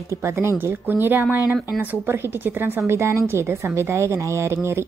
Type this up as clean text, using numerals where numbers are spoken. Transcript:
2015-ൽ കുഞ്ഞിരാമായണം എന്ന സൂപ്പർഹിറ്റ് ചിത്രം സംവിധാനം ചെയ്ത് സംവിധായകനായി അരങ്ങേറി.